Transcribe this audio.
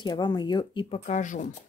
Я вам ее и покажу.